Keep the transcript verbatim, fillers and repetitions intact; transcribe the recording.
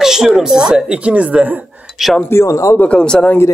Alkışlıyorum size. İkiniz de. Şampiyon. Al bakalım sen hangi